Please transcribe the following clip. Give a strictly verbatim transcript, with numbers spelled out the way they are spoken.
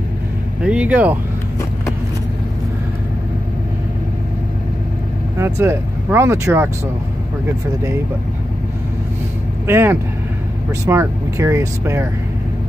There you go. That's it. We're on the truck, so we're good for the day, but and we're smart. We carry a spare.